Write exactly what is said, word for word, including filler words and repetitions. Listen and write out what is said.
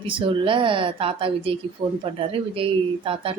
எபிசோடில் தாத்தா விஜய்க்கு ஃபோன் பண்ணுறாரு. விஜய் தாத்தா.